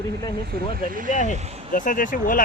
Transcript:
हे सुरुवात झालेली आहे. जसं जसे ओल.